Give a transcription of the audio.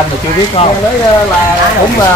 Mà chưa biết không? Là cũng.